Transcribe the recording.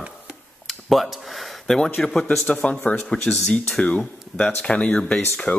But they want you to put this stuff on first, which is Z2. That's kind of your base coat.